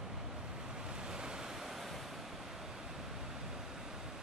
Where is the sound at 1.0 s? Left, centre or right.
Centre.